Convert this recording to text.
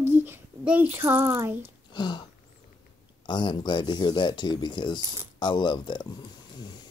They tie. I am glad to hear that too, because I love them.